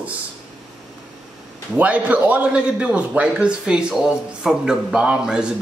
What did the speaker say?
Wipe it. All the nigga did was wipe his face off from the bomb residue.